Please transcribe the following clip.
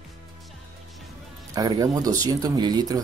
Agregamos 200 mililitros.